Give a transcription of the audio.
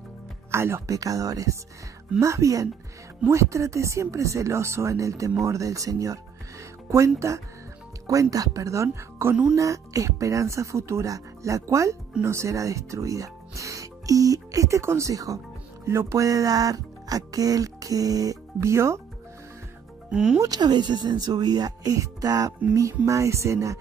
a los pecadores. Más bien, muéstrate siempre celoso en el temor del Señor. Cuentas con una esperanza futura, la cual no será destruida. Y este consejo lo puede dar aquel que vio muchas veces en su vida esta misma escena.